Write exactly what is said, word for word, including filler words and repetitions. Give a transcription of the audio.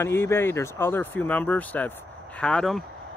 On eBay, there's other few members that have had them.